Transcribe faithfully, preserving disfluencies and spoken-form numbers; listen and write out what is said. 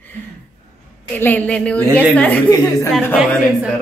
లేదండి, ఊరికే లేదండి, ఊరికే చేసాం కావాలని. సరదాగా చేసాం.